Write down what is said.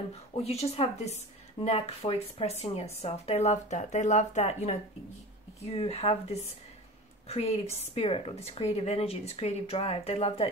Or you just have this knack for expressing yourself. They love that. They love that, you know, you have this creative spirit or this creative energy, this creative drive. They love that.